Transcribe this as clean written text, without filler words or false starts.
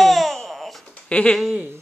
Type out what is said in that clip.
Hey.